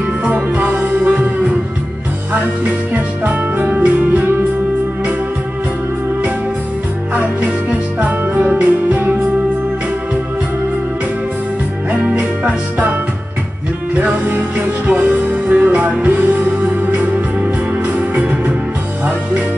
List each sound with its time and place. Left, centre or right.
0.2 s music: right
2.9 s music: right
8.4 s music: right
12.4 s music: right
13.9 s music: right
17.9 s music: right